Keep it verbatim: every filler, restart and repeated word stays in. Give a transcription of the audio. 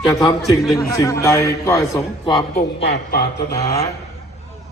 จะทำสิ่งหนึ่งสิ่งใดก็ให้สมความมุ่งมา่ปรารถนา